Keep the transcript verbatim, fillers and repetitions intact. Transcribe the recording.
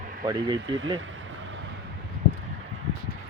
પડી ગઈ હતી એટલે.